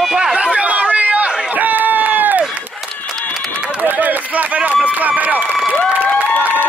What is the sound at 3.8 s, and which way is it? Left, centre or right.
Run, right.